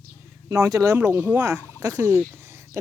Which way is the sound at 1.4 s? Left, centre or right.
Right.